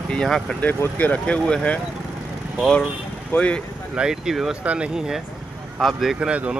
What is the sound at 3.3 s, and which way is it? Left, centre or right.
Speech, centre.